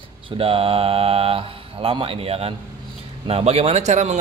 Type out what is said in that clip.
Sudah lama ini ya kan. Nah, bagaimana cara